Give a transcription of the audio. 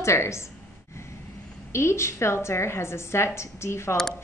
Filters. Each filter has a set default.